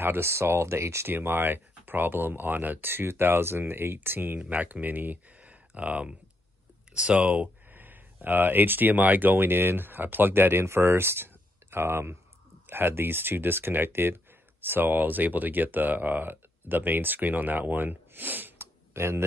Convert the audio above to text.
How to solve the HDMI problem on a 2018 Mac Mini. HDMI going in, I plugged that in first, had these two disconnected, so I was able to get the main screen on that one. And